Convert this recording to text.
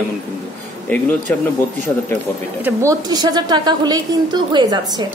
কিন্তু এগুলো হচ্ছে আপনার 32,000 টাকা পড়বে। এটা 32,000 টাকা হলেই কিন্তু হয়ে যাচ্ছে।